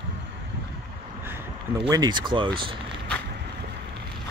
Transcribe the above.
And the Wendy's closed.